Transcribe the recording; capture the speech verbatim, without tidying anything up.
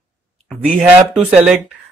We have to select